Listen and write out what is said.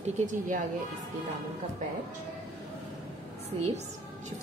ठीक है जी, ये आ गया इसके दामन का पैच, स्लीव्स।